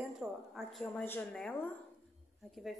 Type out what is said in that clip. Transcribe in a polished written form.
Dentro, ó, aqui é uma janela, aqui vai